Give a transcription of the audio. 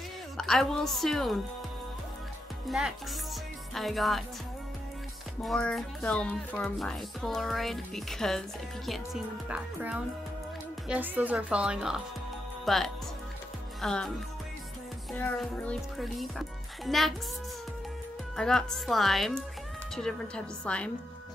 But I will soon. Next, I got more film for my Polaroid because if you can't see in the background, yes, those are falling off, but they are really pretty. Next, I got slime, two different types of slime.